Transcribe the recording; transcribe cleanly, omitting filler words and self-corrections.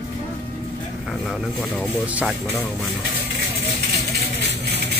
ឥឡូវហ្នឹងគាត់រកមើលសាច់ម្ដងបាទ។